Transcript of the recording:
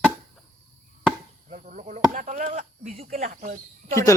না, তলে বিজু কেলে হাত? কি?